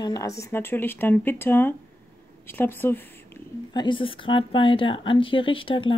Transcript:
Also es ist natürlich dann bitter. Ich glaube, so ist es gerade bei der Antje Richter, glaube